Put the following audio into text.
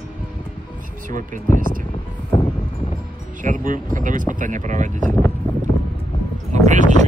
Всего 5200. Сейчас будем ходовые испытания проводить. Но прежде